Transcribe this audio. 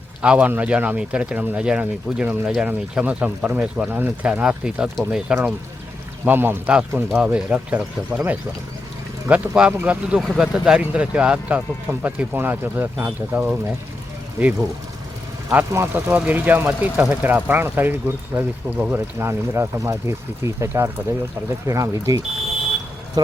આવાન ન જાનામી, તર્ચનમ ન જાનામી, પૂજનમ ન જાનામી, ક્ષમસમ પરમેશ્વર, અન્યથા નાસ્તિ તત્વ મે શરણમ મમમ તાસ્પુન ભાવે રક્ષ રક્ષ પરમેશ્વર. ગત પાપ ગત દુઃખ ગત દારિદ્ર છે આપતા સુખ સંપત્તિ પૂર્ણા ચ દર્શનાર્થ તવ મે વિભુ. આત્મા તત્વ ગિરિજા મતિ સહચરા પ્રાણ શરીર ગુરુ વિશ્વ બહુ રચના નિદ્રા સમાધિ સ્થિતિ સચાર પદયો પ્રદક્ષિણા વિધિ.